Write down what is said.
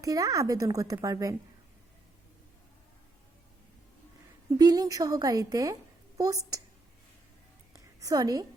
আবেদন করতে পারবেন। Billing সহকারীতে post sorry.